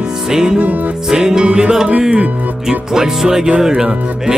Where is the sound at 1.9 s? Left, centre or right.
Right.